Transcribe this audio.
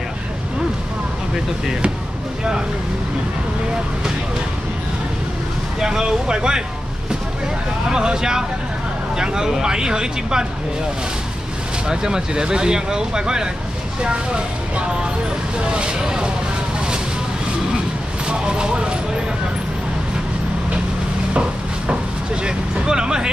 啊，买足济啊。两盒500块，那么河虾，两盒500，一盒1斤半。来，这么一个要两盒500块来。谢谢。过来。